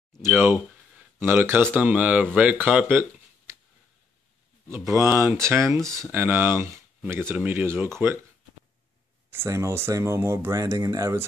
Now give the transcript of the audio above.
Yo, another custom, red carpet, LeBron 10s, and let me get to the medias real quick. Same old, same old, more branding and advertising.